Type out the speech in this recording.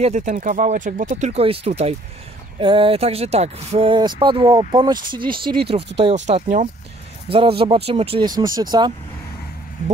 Biedy ten kawałeczek, bo to tylko jest tutaj. Także tak, spadło ponoć 30 litrów tutaj ostatnio. Zaraz zobaczymy, czy jest mszyca.